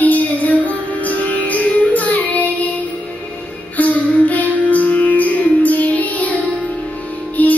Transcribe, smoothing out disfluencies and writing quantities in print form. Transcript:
எதுவும் அழகே அன்பின் விழியில்.